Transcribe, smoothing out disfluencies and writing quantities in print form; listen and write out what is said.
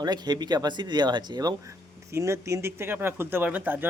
অনেক heavy capacity দেওয়া আছে এবং তিন দিক থেকে আপনারা খুলতে পারবেন, তার জন্য।